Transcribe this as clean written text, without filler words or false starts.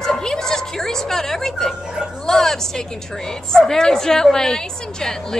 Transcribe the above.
And he was just curious about everything. Loves taking treats. Very gently. Nice and gently.